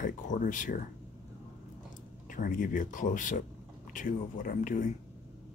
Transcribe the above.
Tight quarters here. Trying to give you a close-up too of what I'm doing.